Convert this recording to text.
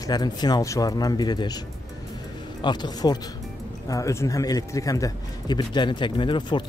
Finalçılarından biridir. Artıq Ford özünün həm elektrik, həm də hibridlərini təqdim edir və Ford.